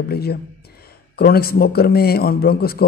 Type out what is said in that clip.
Chronic smoker में on bronchoscopy.